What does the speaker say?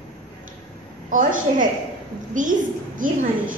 और शहद, Bees give honey.